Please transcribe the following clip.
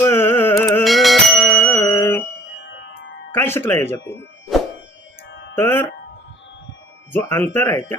काय शिकला याच्यातून? तर जो अंतर आहे त्या.